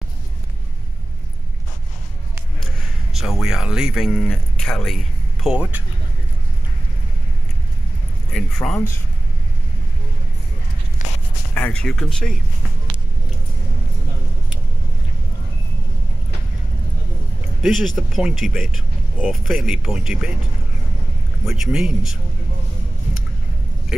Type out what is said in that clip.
So we are leaving Calais Port in France, as you can see. This is the pointy bit, or fairly pointy bit, which means